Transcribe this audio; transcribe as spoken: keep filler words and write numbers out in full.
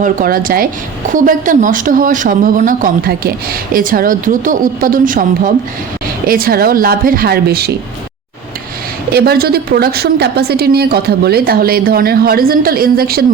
করা যায়, খুব একটা নষ্ট হওয়ার সম্ভাবনা কম থাকে। এছাড়াও দ্রুত উৎপাদন সম্ভব, এছাড়াও লাভের হার বেশি। এবার যদি প্রোডাকশন ক্যাপাসিটি নিয়ে কথা বলি, তাহলে এই ধরনের হরিজন্টাল ইনজেকশন।